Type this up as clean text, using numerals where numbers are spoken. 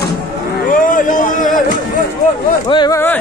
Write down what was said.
Ой, ой, ой.